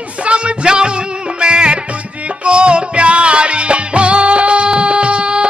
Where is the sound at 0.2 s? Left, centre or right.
Right.